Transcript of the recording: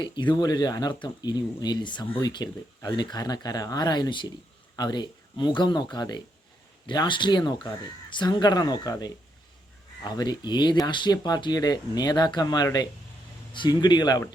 ഇതുപോലൊരു അനർത്ഥം ഇനി മേലിൽ സംഭവിക്കരുത്. അതിന് കാരണക്കാർ ആരായാലും ശരി, അവരെ മുഖം നോക്കാതെ, രാഷ്ട്രീയം നോക്കാതെ, സംഘടന നോക്കാതെ, അവർ ഏത് രാഷ്ട്രീയ പാർട്ടിയുടെ നേതാക്കന്മാരുടെ ശിങ്കിടികളാവട്ടെ.